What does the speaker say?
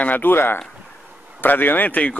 Natura praticamente in